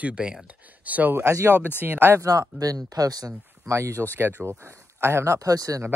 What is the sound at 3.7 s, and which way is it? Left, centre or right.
Speech, right.